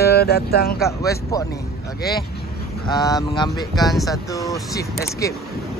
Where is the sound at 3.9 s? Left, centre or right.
Centre.